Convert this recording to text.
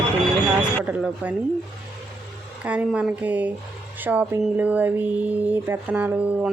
హాస్పిటల్లో పని. కానీ మనకి షాపింగ్లు అవి పెత్తనాలు.